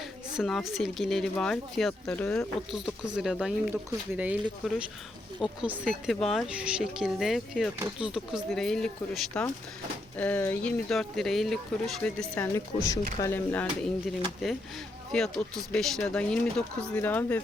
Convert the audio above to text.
Sınav silgileri var. Fiyatları 39 liradan 29 lira 50 kuruş. Okul seti var şu şekilde. Fiyat 39 lira 50 kuruştan 24 lira 50 kuruş ve desenli kurşun kalemler de indirimde. Fiyat 35 liradan 29 lira ve